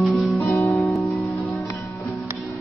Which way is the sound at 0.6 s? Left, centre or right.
Centre.